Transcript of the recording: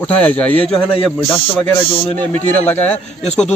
उठाया जाए। ये जो है ना, ये डस्ट वगैरह जो उन्होंने मटेरियल लगाया है, इसको।